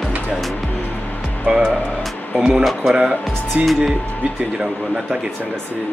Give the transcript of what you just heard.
Byanyu. Umuntu akora style bitewe ngira ngo na target cyangwa se.